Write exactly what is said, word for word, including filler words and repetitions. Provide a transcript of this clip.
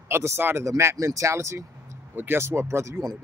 Other side of the map mentality. Well, guess what, brother? You on the